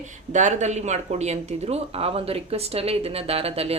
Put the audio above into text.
ದಾರದಲ್ಲಿ ಮಾಡಿಕೊಡಿ ಅಂತಿದ್ರು. ಆ ಒಂದು ರಿಕ್ವೆಸ್ಟಲ್ಲೇ ಇದನ್ನು ದಾರದಲ್ಲಿ.